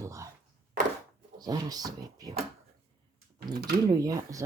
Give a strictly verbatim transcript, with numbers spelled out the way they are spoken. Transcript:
Зараз вип'ю. В неділю я.